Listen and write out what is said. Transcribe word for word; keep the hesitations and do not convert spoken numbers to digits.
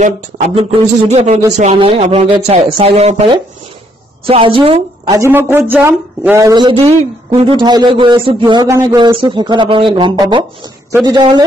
Upload কৰিছো। যদি আপোনালোকে চোৱা নাই, আপোনালোকে চাই- চাই যাব পাৰে। চ' আজিও আজি মই ক'ত যাম, ৰেলেদি কোনটো ঠাইলৈ গৈ আছো, কিহৰ কাৰণে গৈ আছো, শেষত আপোনালোকে গম পাব। চ' তেতিয়াহ'লে।